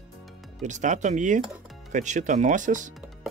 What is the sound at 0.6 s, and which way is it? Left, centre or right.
Speech, right.